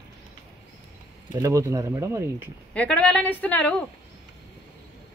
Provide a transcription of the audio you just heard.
వెళ్ళబోతున్నారా madam మరి ఇంట్లో? ఎక్కడ వెళ్ళనిస్తున్నారు?